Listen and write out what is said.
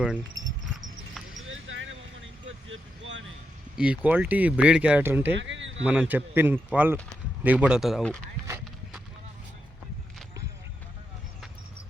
చూడండి, ఈ quality breed character ఉంటే మనం చెప్పిన పాలు దిగుబడి అవుతుంది ఆవు.